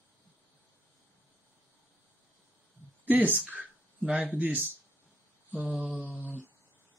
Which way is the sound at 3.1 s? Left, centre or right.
Right.